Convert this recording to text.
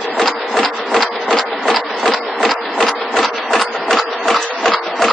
(no speech)